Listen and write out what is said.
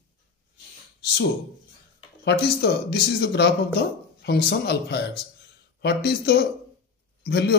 So what is the, this is the graph of the function alpha x. What is the value